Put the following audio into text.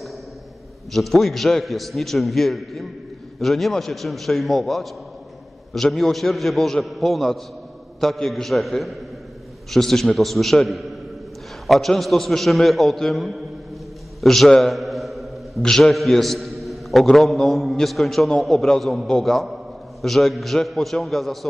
Że twój grzech jest niczym wielkim, że nie ma się czym przejmować, że miłosierdzie Boże ponad takie grzechy. Wszyscyśmy to słyszeli. A często słyszymy o tym, że grzech jest ogromną, nieskończoną obrazą Boga, że grzech pociąga za sobą.